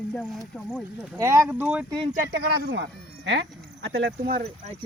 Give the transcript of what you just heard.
এক, দুই, তিন, চারটে কাড়া আছে তোমার। হ্যাঁ, আর তাহলে তোমার।